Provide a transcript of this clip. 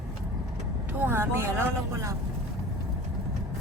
โทรหาแม่แล้วเราบ่รับ